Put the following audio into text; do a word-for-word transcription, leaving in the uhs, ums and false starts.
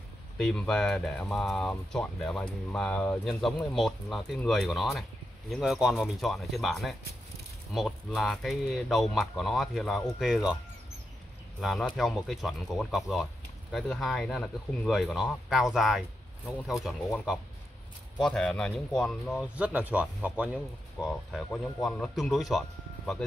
Tìm về để mà chọn để mà mà nhân giống ấy, một là cái người của nó này, những cái con mà mình chọn ở trên bản ấy, một là cái đầu mặt của nó thì là ok rồi, là nó theo một cái chuẩn của con cọc rồi. Cái thứ hai nữa là cái khung người của nó cao dài, nó cũng theo chuẩn của con cọc. Có thể là những con nó rất là chuẩn, hoặc có những có thể có những con nó tương đối chuẩn. Và cái